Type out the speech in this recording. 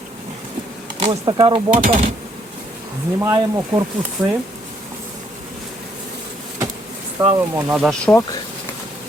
Ось така робота. Знімаємо корпуси, ставимо на дашок.